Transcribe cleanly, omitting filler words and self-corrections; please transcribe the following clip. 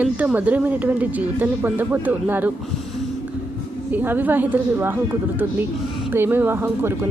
ఎంతో మధురమైనటువంటి జీవితాన్ని పొందబోతూ ఉన్నారు. అవివాహితులకు వివాహం కుదురుతుంది. ప్రేమ వివాహం కోరుకునే.